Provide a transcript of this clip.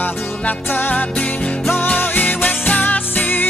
Lata di lo i West Khasi.